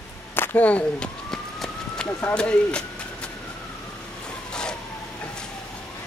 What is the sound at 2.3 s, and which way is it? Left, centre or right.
Speech, centre.